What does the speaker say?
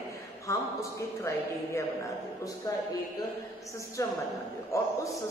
हम उसके क्राइटेरिया बना दें, उसका एक सिस्टम बना दें और उस।